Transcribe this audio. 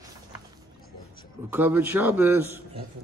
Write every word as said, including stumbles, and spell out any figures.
Covered Shabbos.